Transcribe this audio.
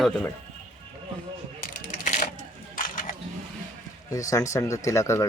ಹೌದು ಮೇಡಮ್. ಇದು ಸಣ್ಣ ಸಣ್ಣದು ತಿಲಕಗಳು.